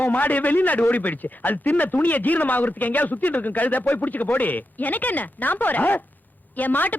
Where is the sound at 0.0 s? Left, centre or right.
Left.